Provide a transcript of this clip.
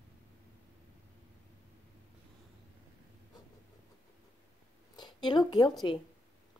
You look guilty.